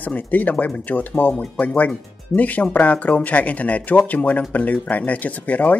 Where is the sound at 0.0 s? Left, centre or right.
Left.